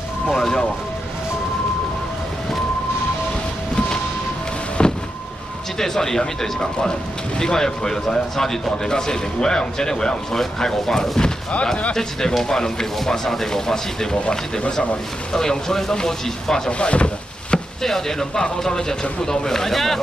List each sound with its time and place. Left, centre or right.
0.3 s speech: centre
4.8 s vehicle: left
5.8 s speech: centre
15.3 s speech: centre
16.7 s wood: left
17.8 s speech: centre